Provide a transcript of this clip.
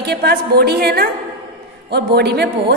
के पास बॉडी है ना, और बॉडी में बहुत।